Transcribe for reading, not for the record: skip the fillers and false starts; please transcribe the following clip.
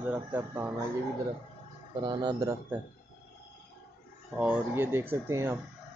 दरख्त है पुराना, ये भी दरख्त पुराना दरख्त है। और ये देख सकते हैं आप।